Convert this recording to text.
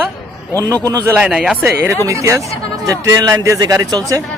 অন্য কোনো জেলায় নাই, আছে এরকম ইতিহাস যে ট্রেন লাইন দিয়ে যে গাড়ি চলছে?